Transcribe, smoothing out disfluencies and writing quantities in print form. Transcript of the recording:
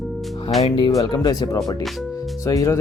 Hi అండి, welcome to SA properties. So ఈరోజు